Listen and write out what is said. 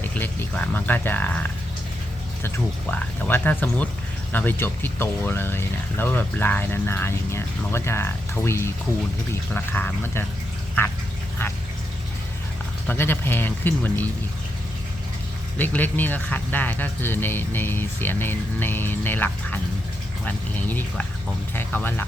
เล็ก ๆ ดีกว่า มันก็จะถูกกว่า แต่ว่าถ้าสมมติเราไปจบที่โตเลยเนี่ยแล้วแบบลายนาๆอย่างเงี้ย มันก็จะทวีคูณขึ้นไปอีกราคา มันก็จะอัด มันก็จะแพงขึ้นวันนี้อีก เล็กๆ นี่ก็คัดได้ก็คือในเสียในหลักพันวันอย่างนี้ดีกว่า ผมใช้คำว่าหลัก